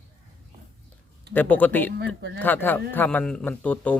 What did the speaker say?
แต่ปกติถ้ามันตัวโต